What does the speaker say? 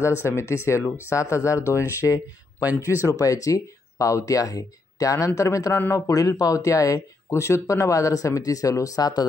समिती सेलू 7225 रुपयाची पावती आहे. त्यानंतर मित्रांनो, पुढील पावती आहे कृषी उत्पन्न बाजार समिती सेलू 7.